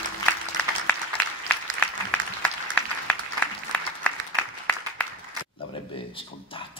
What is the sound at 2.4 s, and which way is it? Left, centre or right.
Applause, centre.